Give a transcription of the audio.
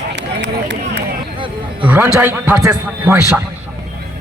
Ranjai versus Maheshwar.